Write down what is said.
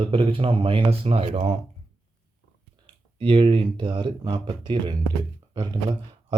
பெருக்குச்சுன்னா மைனஸ்னு ஆகிடும். 7 இன்ட்டு 6 42, கரெக்டுங்களா?